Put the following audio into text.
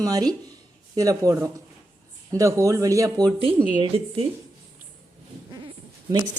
மாதிரி இதில் போடுறோம். இந்த ஹோல் வழியாக போட்டு இங்கே எடுத்து மிக்ஸ்ட்.